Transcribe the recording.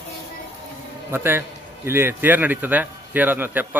ಮತ್ತು ಇಲ್ಲಿ ತೇರು ನಡೀತದೆ. ತೇರಾದ್ಮೇಲೆ ತೆಪ್ಪ.